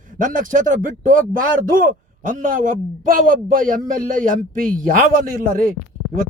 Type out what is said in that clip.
ನನ್ನ ಕ್ಷೇತ್ರ ಬಿಟ್ಟು ಹೋಗ್ಬಾರ್ದು ಅನ್ನೋ ಒಬ್ಬ ಒಬ್ಬ MLA MP ಯಾವನೂ ಇಲ್ಲ ರೀ. ಇವತ್ತು.